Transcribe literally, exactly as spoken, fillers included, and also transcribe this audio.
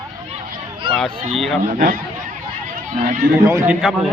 ปลาสีครับ ครับ น้องหินครับ.